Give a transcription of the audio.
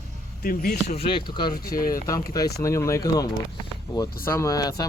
Тим більше вже, як то кажуть, там китайці на ньому наекономили. От, саме.